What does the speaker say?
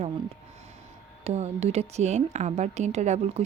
Round. তো দুইটা chain, আবার তিনটা ডাবল।